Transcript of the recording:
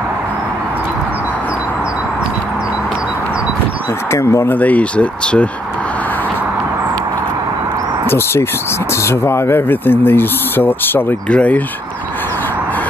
Again, one of these that does seem to survive everything, these solid greys.